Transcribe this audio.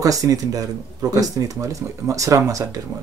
Procrastinate እንዳያደርግ ነው። Procrastinate ማለት ስራ ማሳደር ማለት።